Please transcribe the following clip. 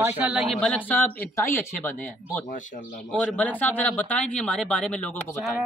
माशाअल्लाह ये मलिक साहब इंतहाई अच्छे बंदे हैं बहुत। माशाअल्लाह। और मलिक साहब जरा बताएं जी हमारे बारे में, लोगों को बताएं।